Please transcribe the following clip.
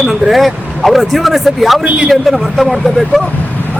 ಅಂದ್ರೆ ಅವರ ಜೀವನ ಸ್ಥಿತಿ ಯಾವ ರೀತಿ ಇದೆ ಅಂತ ನಾವು ಅರ್ಥ ಮಾಡ್ಕೋಬೇಕು.